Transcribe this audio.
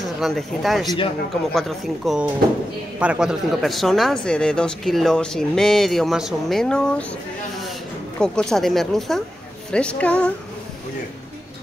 Es grandecita, es como 4 o 5, para 4 o 5 personas, de 2,5 kilos más o menos. Cococha de merluza fresca.